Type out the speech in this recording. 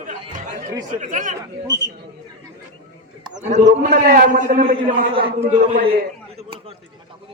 आणि झोपू नका यार, मग कमिटीची माणसं आपण तुम्ही झोपायले.